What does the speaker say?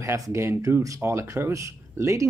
Have gained roots all across, leading.